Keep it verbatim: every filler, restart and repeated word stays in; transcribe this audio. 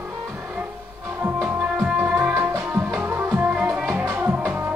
(no speech)